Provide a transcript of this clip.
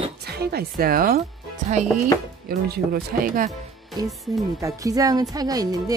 차이가 있어요. 차이, 이런 식으로 차이가 있습니다. 기장은 차이가 있는데.